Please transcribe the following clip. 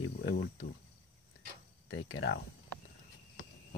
able to take it out.